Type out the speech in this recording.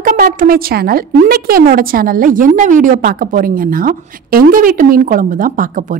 Welcome back to my channel. இன்னைக்கு என்னோட சேனல்ல என்ன வீடியோ பார்க்க போறீங்கன்னா, எங்க வீட்டு மீன் குழம்பு தான் பார்க்க போறீங்க.